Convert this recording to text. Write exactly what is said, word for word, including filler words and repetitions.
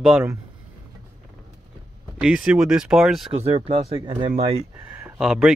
Bottom. Easy with these parts because they're plastic and they might uh, break.